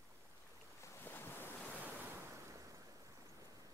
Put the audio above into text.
(no speech)